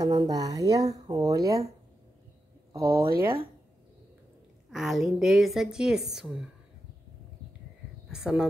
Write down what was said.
Samambaia, olha, olha a lindeza disso. A samambaia.